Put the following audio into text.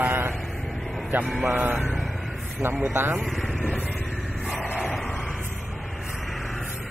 158.